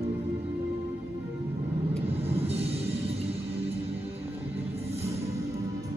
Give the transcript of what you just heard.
(no speech)